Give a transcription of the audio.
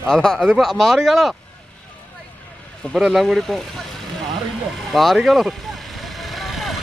അതാ അതിപ്പോ മാറിക്കാളോ, മുപ്പരെല്ലാം കൂടി ഇപ്പൊ മാറിക്കാളോ.